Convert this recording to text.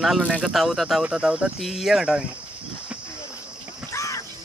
నాళ్ళు ఉన్నాక తాగుతా తాగుతా తాగుతా తీయగా ఉంటుంది.